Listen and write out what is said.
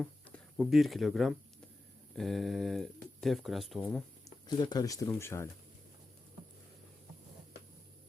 Bu 1 kilogram tefgras tohumu. Bu da karıştırılmış hali.